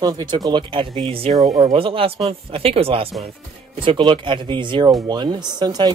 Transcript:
Month we took a look at the Zero, or was it last month? I think it was last month. We took a look at the 01 Sentai